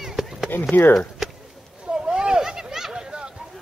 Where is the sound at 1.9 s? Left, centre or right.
Right.